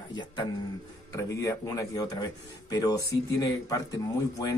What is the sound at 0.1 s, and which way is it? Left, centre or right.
Speech, centre.